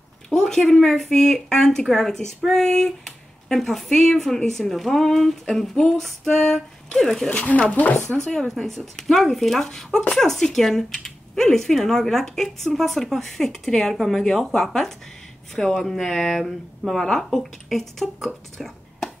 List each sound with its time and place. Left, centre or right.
0.3 s speech: centre
7.2 s speech: left
7.7 s speech: left
8.2 s speech: left
8.5 s speech: centre